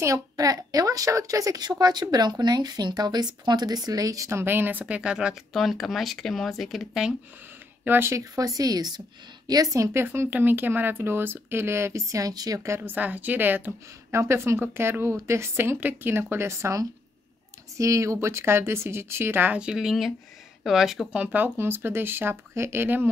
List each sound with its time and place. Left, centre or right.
0.0 s a woman's voice: right
1.6 s speech: right
4.3 s speech: right; by 5.3 s centre
5.5 s speech: centre
7.8 s speech: right
8.1 s a woman's voice: right
9.5 s a woman's voice: right
9.9 s speech: right
12.1 s a woman's voice: right
12.8 s speech: right
14.1 s speech: right
19.5 s speech: centre
21.1 s speech: right